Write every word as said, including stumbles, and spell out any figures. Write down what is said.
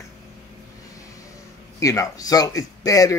You know, so it's better.